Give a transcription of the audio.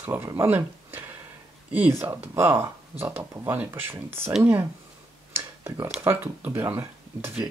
Kolorowej many. I za dwa, zatapowanie, poświęcenie tego artefaktu dobieramy dwie.